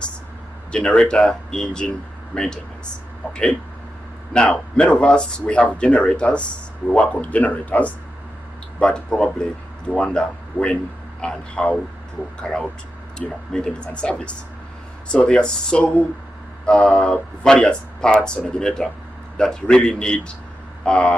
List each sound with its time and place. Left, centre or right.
0.7 s speech: centre
4.3 s a man's voice: centre
13.5 s speech: centre